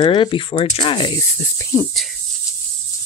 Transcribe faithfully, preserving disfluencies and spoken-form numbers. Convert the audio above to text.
Before it dries, this paint.